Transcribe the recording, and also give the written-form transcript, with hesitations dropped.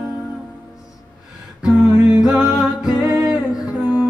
Carga quejas.